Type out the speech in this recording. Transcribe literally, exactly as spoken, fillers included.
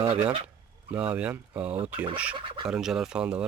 Ne yapıyorsun? Ne yapıyorsun? Aa, ot yiyormuş. Karıncalar falan da var.